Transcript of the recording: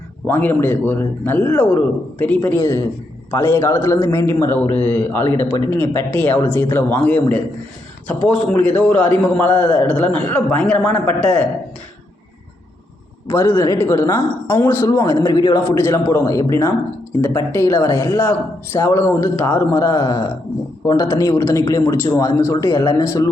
வாங்கிட முடியாது. ஒரு நல்ல ஒரு பெரிய பெரிய பழைய காலத்துலேருந்து மெயின்டைன் பண்ணுற ஒரு ஆளுகிட்ட போய்ட்டு நீங்கள் பெட்டையை அவ்வளோ சீக்கிரத்தில் வாங்கவே முடியாது. சப்போஸ் உங்களுக்கு ஏதோ ஒரு அறிமுகமான இடத்துல நல்ல பயங்கரமான பெட்டை வருது, ரேட்டுக்கு வருதுன்னா அவங்களும் சொல்லுவாங்க. இந்த மாதிரி வீடியோலாம் ஃபுட்டேஜ் எல்லாம் போடுவாங்க. எப்படின்னா இந்த பெட்டையில் வர எல்லா சேவலுக்கும் வந்து தாறுமாறாக ஒன்றரை தண்ணி ஒரு தண்ணிக்குள்ளேயே முடிச்சிருவோம் அதுமாதிரி சொல்லிட்டு எல்லாமே சொல்லுவாங்க.